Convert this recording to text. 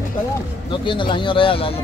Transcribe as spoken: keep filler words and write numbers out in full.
No tiene la señora ya la, la